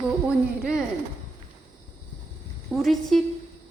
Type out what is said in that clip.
오늘은 우리 집